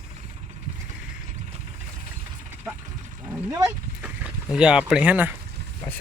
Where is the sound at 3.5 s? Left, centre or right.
Right.